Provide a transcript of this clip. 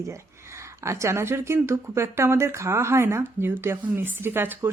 যায়। আর চানাচুর কিন্তু খুব একটা আমাদের খাওয়া হয় না, যেহেতু এখন মিস্ত্রি কাজ।